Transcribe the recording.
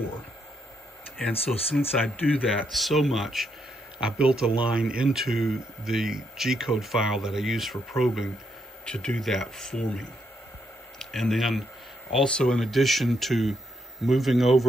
And so since I do that so much, I built a line into the Gcode file that I use for probing to do that for me. And then also, in addition to moving over